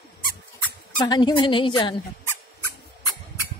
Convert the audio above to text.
पानी में नहीं जाना।